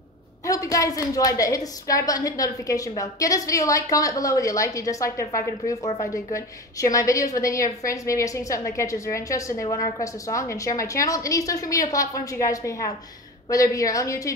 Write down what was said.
I hope you guys enjoyed that. Hit the subscribe button, hit the notification bell. Give this video a like, comment below whether you liked it, disliked it, if I could improve, or if I did good. Share my videos with any of your friends. Maybe I sing something that catches their interest and they want to request a song. And share my channel on any social media platforms you guys may have, whether it be your own YouTube